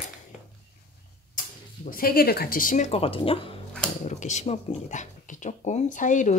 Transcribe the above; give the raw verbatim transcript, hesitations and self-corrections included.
이거 세 개를 같이 심을 거거든요. 이렇게 심어봅니다. 이렇게 조금 사이로.